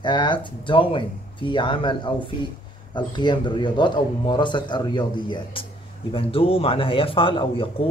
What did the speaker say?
At doing في عمل أو في القيام بالرياضات أو ممارسة الرياضيات. يبقى do معناها يفعل أو يقوم.